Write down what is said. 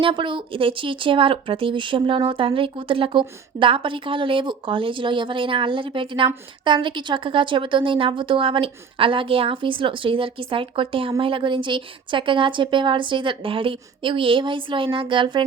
చిన్నప్పుడు తెచ్చి ఇచ్చేవారు. ప్రతి విషయంలోనూ తండ్రి కూతుర్లకు దాపరికాలు లేవు. కాలేజీలో ఎవరైనా అల్లరి పెట్టినా తండ్రికి చక్కగా చెబుతుంది నవ్వుతూ అవని. అలాగే ఆఫీస్లో శ్రీధర్కి సైట్ కొట్టే అమ్మాయిల గురించి చక్కగా చెప్పేవాడు శ్రీధర్. డాడీ, నువ్వు ఏ వయసులో అయినా గర్ల్ ఫ్రెండ్.